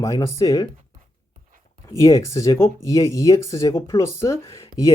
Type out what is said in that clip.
마이너스 1, 2의 x제곱, 2의 2x제곱 플러스 2의.